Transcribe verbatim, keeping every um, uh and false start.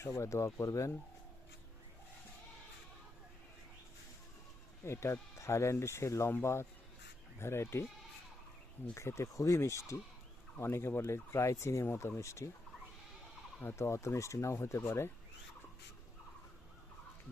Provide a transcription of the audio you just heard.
সবাই দোয়া করবেন। এটা থাইল্যান্ডের সেই লম্বা ভ্যারাইটি, খেতে খুবই মিষ্টি। অনেকে বলে প্রায় চিনির মতো মিষ্টি, হয়তো অত মিষ্টি নাও হতে পারে।